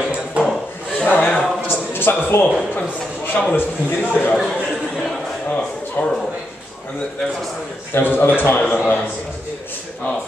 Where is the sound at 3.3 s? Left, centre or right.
Left.